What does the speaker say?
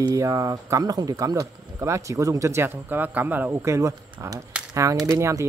Cắm nó không thể cắm được, các bác chỉ có dùng chân dẹt thôi, các bác cắm vào là ok luôn. Đấy. Hàng như bên em thì.